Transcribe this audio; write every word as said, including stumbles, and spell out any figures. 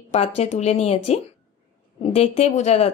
পাত্রে তুলে নিয়েছি। দেখতেই বোঝা যাচ্ছে।